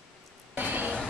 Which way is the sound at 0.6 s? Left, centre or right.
Right.